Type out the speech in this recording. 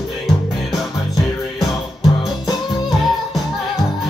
In a material world.